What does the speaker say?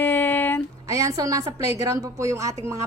Ayan, so nasa playground pa po yung ating mga